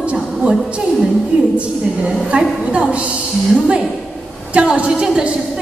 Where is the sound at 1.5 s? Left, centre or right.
Right.